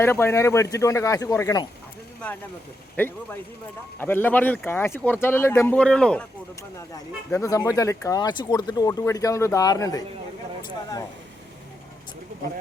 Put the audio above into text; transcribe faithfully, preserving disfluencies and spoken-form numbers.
പതിനായിരം മേടിച്ചിട്ട് അവന്റെ കാശ് കുറയ്ക്കണം. അതൊന്നും വേണ്ട നമുക്ക്. ഏയ്. നമുക്ക് പൈസയും വേണ്ട. അതല്ല പറഞ്ഞത്, കാശ് കുറച്ചാലല്ലേ ഡെമ്പ് കുറയുള്ളൂ. കുടുംബം എന്ന് പറഞ്ഞാല് ഇതെന്താ സംഭവിച്ചാല് കാശ് കൊടുത്തിട്ട് വോട്ട് മേടിക്കാന്നുള്ളൊരു ധാരണയുണ്ട്.